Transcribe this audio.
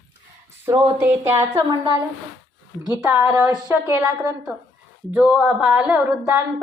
श्रोते त्याच मंडाल्यात गीता रहस्य केला ग्रंथ, जो अबाल वृद्धां.